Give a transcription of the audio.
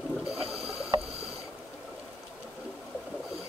(no speech)